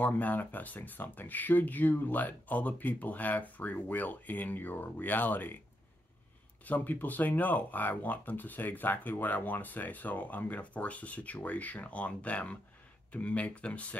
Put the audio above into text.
Are manifesting something, should you let other people have free will in your reality? Some people say no, I want them to say exactly what I want to say, so I'm going to force the situation on them to make them say.